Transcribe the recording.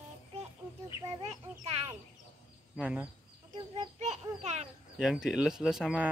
Bebek itu bebek engkan. Mana? Itu bebek engkan. Yang dielus-elus sama